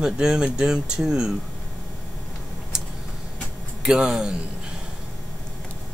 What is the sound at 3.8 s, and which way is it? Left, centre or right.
Speech, centre.